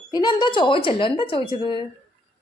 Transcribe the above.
പിന്നെ എന്തോ ചോദിച്ചല്ലോ, എന്താ ചോദിച്ചത്?